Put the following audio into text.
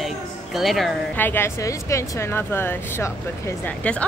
Glitter. Hi guys, so we're just going to another shop because there's